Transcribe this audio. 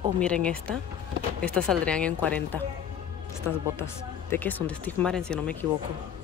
Oh, miren esta. Estas saldrían en 40. Estas botas. ¿De qué son? De Steve Madden, si no me equivoco.